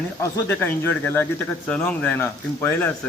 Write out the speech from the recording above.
आनी असो ताका इंजर्ड केला की ताका चलोवंक जायना. तुमी पळयलें आसतलें.